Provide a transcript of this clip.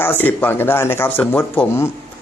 90 ก่อนก็ได้นะครับ สมมุติผม